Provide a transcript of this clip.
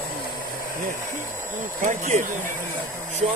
Ne? Kanki şu an.